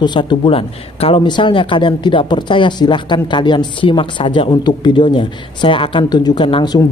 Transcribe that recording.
Satu bulan. Kalau misalnya kalian tidak percaya, silahkan kalian simak saja untuk videonya. Saya akan tunjukkan langsung.